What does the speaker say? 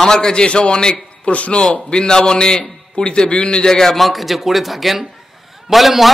আমার কাছে এসব অনেক প্রশ্ন বৃন্দাবনে, পুরীতে, বিভিন্ন জায়গায় আমার কাছে করে থাকেন। বলে।